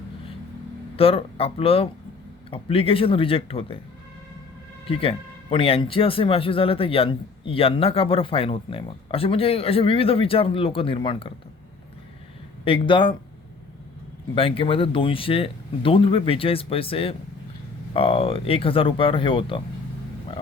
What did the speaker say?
तर आपलं application reject होते, ठीक आहे, पण यांचे असे मॅसेज आले तर यांना का बरं फाईन होत नाही मग? असे म्हणजे असे विविध विचार लोक निर्माण करतात. एकदा बँकेमध्ये 202 रुपये 42 पैसे 1000 रुपयावर हे होतं.